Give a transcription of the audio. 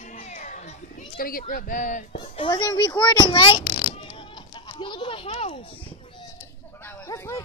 It's gonna get real bad. It wasn't recording, right? Yo, look at my house. That's my